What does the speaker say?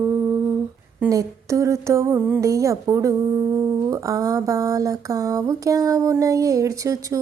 నెత్తురుతో ఉండి అప్పుడు ఆ బాల కావు క్యావున ఏడ్చుచు.